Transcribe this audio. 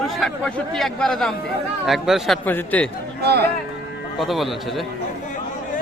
60-65 একবারে দাম দে। একবার 60-65। কত বললেন সেটা?